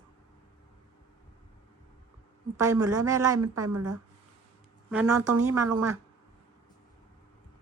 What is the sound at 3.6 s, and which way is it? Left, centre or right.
Speech, right.